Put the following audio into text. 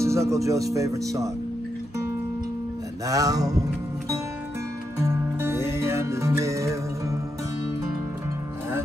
This is Uncle Joe's favorite song. And now the end is near.